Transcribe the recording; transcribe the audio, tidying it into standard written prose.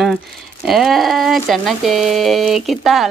Ê, chẳng nó chê cái ta.